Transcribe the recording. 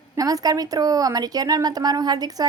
નમસ્કાર મિત્રો, અમારી ચેનલમાં તમારું હાર્દિક સ્વાગત.